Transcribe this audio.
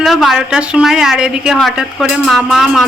12টার সময়, আর এদিকে হঠাৎ করে মামা।